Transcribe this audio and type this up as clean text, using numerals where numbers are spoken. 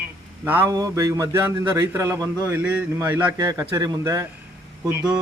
ನಾವು ಈಗ ಮಧ್ಯಾಹ್ನದಿಂದ ರೈತರೆಲ್ಲ ಬಂದು ಇಲ್ಲಿ ನಿಮ್ಮ ಇಲಾಖೆ ಕಚೇರಿ ಮುಂದೆ ಖುದ್ದು.